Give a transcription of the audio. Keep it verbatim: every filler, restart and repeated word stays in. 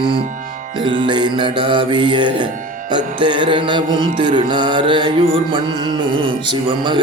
நெல்லை நடாவிய அத்தேரணவும் திருநாரையூர் மண்ணு சிவமக.